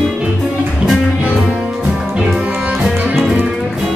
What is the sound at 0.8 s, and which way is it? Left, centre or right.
Music, right.